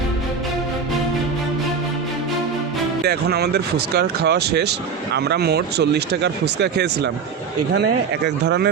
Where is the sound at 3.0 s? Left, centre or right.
Right.